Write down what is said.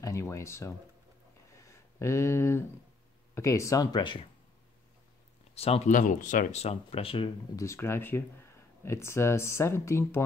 Anyway, so okay, sound pressure, sound level, sorry, sound pressure described here. It's 17.